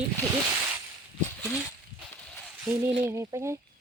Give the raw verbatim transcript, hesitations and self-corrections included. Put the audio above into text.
อีกอีก นี่นี่นี่นี่ไปไง